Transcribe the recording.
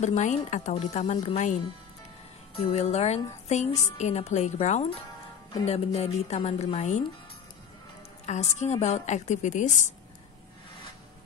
Bermain atau di taman bermain. You will learn things in a playground, benda-benda di taman bermain, asking about activities.